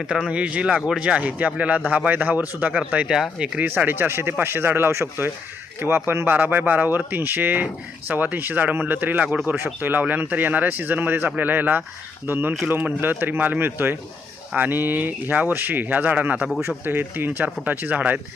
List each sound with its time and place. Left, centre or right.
0.3 s speech: right
3.1 s speech: centre
3.8 s speech: right
16.8 s speech: right